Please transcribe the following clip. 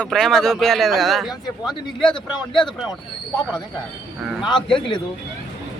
ప్రేమ చూపించలేదు కదా. ఎంతసేపు అంటే నీకు లేదు ప్రేమ, లేదు ప్రేమ, కోపడదు ఇంకా. నాకు తెలియదు లేదు.